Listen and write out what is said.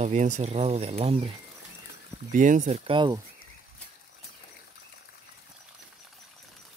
Está bien cerrado de alambre, bien cercado.